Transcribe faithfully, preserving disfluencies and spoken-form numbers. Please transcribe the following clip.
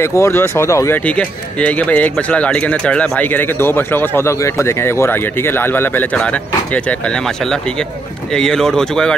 एक और जो है सौदा हो गया, ठीक है। ये है कि भाई एक बछड़ा गाड़ी के अंदर चढ़ रहा है, भाई कह रहे हैं कि दो बछड़ों का सौदा हो गया। देखें एक और आ गया, ठीक है, लाल वाला पहले चढ़ा रहे हैं, ये चेक कर लें माशाल्लाह, ठीक है। एक ये लोड हो चुका है।